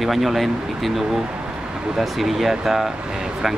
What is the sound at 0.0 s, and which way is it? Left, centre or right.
Speech, centre.